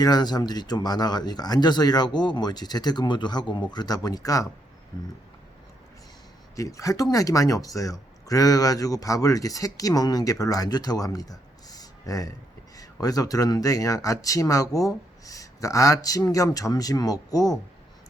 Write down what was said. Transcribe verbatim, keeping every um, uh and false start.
일하는 사람들이 좀 많아가지고 앉아서 일하고 뭐 이제 재택근무도 하고 뭐 그러다 보니까 음, 이게 활동량이 많이 없어요. 그래가지고 밥을 이렇게 세끼 먹는 게 별로 안 좋다고 합니다. 예. 어디서 들었는데 그냥 아침하고, 그러니까 아침 겸 점심 먹고.